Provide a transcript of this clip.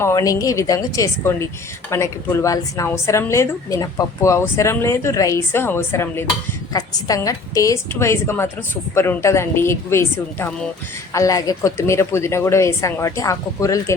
Morning ఈ విధంగా చేసుకోండి. మనకి పులవాల్సిన అవసరం లేదు, మినపప్పు అవసరం లేదు, రైస్ అవసరం లేదు. ఖచ్చితంగా టేస్ట్ వైజ్గా మాత్రం సూపర్ ఉంటుందండి. ఎగ్ వేసి ఉంటాము, అలాగే కొత్తిమీర పుదీనా కూడా వేసాం కాబట్టి ఆకుకూరలు.